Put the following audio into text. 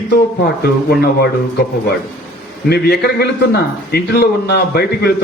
నీతో పాటు ఉన్నవాడు గొప్పవాడు. నువ్వు ఎక్కడికి వెళుతున్నా, ఇంటిలో ఉన్నా, బయటికి వెళుతున్నా.